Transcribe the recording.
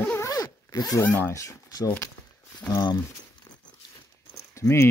Looks real nice. So, to me,